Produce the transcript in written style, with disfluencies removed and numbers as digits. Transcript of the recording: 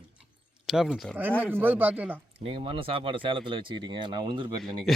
சாப்பிடுங்க sir. Time இருக்கும்போது பார்த்துக்கலாம். நீங்கள் மண்ணு சாப்பாடு சேலத்தில் வச்சுக்கிறீங்க, நான் உளுந்தூர்பேட்டில் நிற்கிறேன்.